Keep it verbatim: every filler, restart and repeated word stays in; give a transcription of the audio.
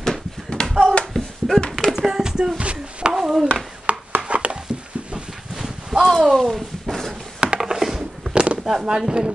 Oh, it's faster. Oh. Oh. That might have been a